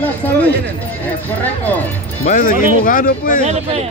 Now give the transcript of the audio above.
La salud. Es correcto. Vaya, seguir jugando, pues.